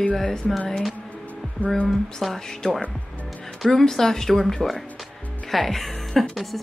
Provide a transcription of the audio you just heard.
You guys my room slash dorm. Room slash dorm tour. Okay. This is